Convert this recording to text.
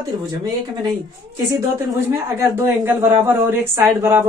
त्रिभुज में, एक में नहीं, किसी दो त्रिभुज में अगर दो एंगल बराबर और एक साइड बराबर।